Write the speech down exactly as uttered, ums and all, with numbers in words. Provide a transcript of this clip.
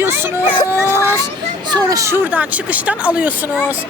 Gidiyorsunuz. Sonra şuradan çıkıştan alıyorsunuz.